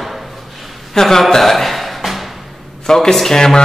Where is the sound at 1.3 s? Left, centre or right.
Centre.